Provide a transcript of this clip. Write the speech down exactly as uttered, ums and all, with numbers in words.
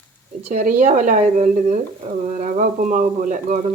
ചെറിയ അവലായതുകൊണ്ട് ഇത് റവ ഉപ്പുമാവ് പോലെ ഗോതമ്പ്.